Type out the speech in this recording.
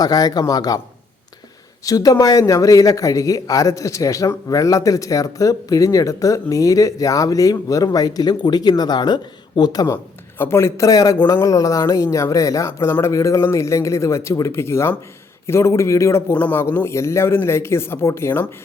സഹായകമാകാം. ശുദ്ധമായ ഞവരയില കഴുകി അരച്ച ശേഷം വെള്ളത്തിൽ ചേർത്ത് പിഴിഞ്ഞെടുത്ത് നീര് രാവിലെയും വെറും വയറ്റിലും കുടിക്കുന്നതാണ് ഉത്തമം. അപ്പോൾ ഇത്രയേറെ ഗുണങ്ങളുള്ളതാണ് ഈ ഞവരയില. അപ്പോൾ നമ്മുടെ വീടുകളിലൊന്നും ഇല്ലെങ്കിൽ ഇത് വെച്ച് പിടിപ്പിക്കുക. ഇതോടുകൂടി വീഡിയോയുടെ പൂർണ്ണമാകുന്നു. എല്ലാവരും ലൈക്ക് ചെയ്ത് സപ്പോർട്ട് ചെയ്യണം.